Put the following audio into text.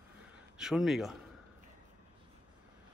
Schon mega.